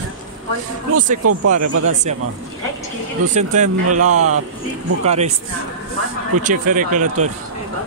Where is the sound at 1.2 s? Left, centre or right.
Right.